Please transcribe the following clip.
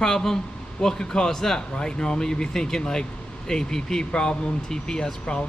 Problem, what could cause that, right? Normally you'd be thinking like APP problem, TPS problem.